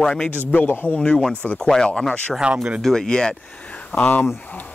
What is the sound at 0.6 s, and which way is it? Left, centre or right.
Speech, left.